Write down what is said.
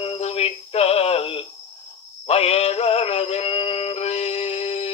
விட்டால் வயதானதென்று.